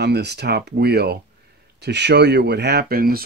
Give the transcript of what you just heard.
On this top wheel to show you what happens.